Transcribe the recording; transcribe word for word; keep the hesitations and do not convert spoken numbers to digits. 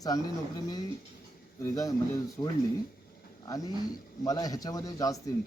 चांगली नोकरी मी रिझाईन म्हणजे सोडली आणि मला ह्याच्यामध्ये जास्त इंटरेस्ट.